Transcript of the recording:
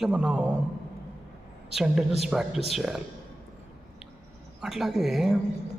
ఇట్లా మనం sentences practice చేయాలి. అట్లాగే.